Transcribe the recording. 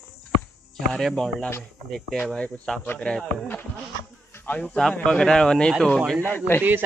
जा रहे हैं बॉन्डला में, देखते हैं भाई कुछ साफ पक रहा है तो साफ पक रहा है, नहीं तो हो गया।